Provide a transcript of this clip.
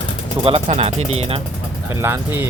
สุขลักษณะที่ดีนะ เป็นร้านที่